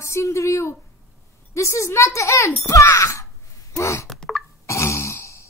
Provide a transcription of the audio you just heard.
Sindriu. This is not the end. Bah!